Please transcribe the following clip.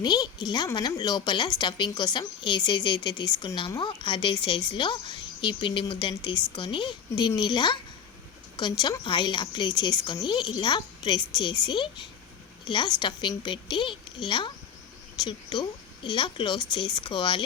ఇలా మనం లోపల స్టఫింగ్ కోసం ఏ సైజ్ అయితే తీసుకున్నామో అదే సైజులో ఈ పిండి ముద్దను తీసుకొని దీన్ని ఇలా కొంచెం ఆయిల్ అప్లై చేసుకొని ఇలా ప్రెస్ చేసి ఇలా స్టఫింగ్ పెట్టి ఇలా చుట్టూ ఇలా క్లోజ్ చేసుకోవాలి.